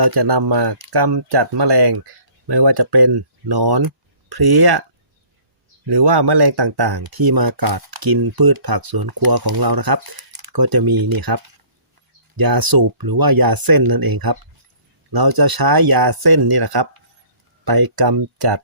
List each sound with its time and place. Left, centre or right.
0.0 s speech: right
5.9 s speech: right